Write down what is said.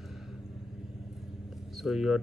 So you are